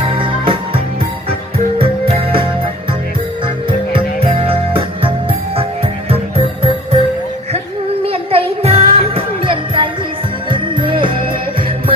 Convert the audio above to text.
Khắp miền Tây Nam, miền Tây xứ Nghệ.